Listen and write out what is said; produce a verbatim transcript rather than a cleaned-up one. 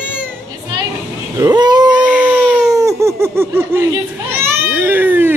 It's like Ooh! It's fun. Yay.